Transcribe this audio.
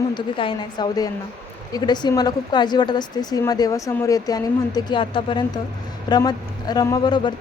म्हणतो की काही नाही, जाऊ दे यांना. इकडे सीमाला खूप काळजी वाटत असते. सीमा देवासमोर येते आणि म्हणते की आतापर्यंत रमाबरोबर.